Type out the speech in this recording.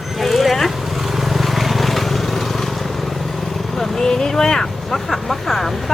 อย่ารู้เลยนะ เหมือนมีนี่ด้วยอ่ะมะขามมะขาม